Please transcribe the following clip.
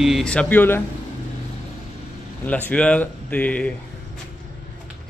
Zapiola, en la ciudad de